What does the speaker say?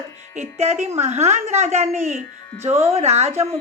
इत्यादी महान राजांनी जो.